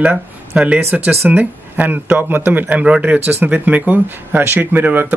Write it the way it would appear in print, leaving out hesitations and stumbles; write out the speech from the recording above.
ఇలా లేస్ వచ్చేస్తుంది. And top మొత్తం ఎంబ్రాయిడరీ వచ్చేస్తుంది విత్ మీకు sheet mirror work.